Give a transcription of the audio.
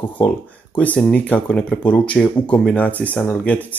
Alkohol, koji se nikako ne preporučuje u kombinaciji s analgeticima.